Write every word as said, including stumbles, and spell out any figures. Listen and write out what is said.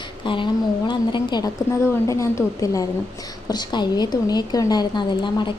കാരണം മോൾ അന്നേരം കിടക്കുന്നത് കൊണ്ട് ഞാൻ തൂത്തില്ലായിരുന്നു. കുറച്ച് കഴുകിയ തുണിയൊക്കെ ഉണ്ടായിരുന്നു, അതെല്ലാം മടക്കി.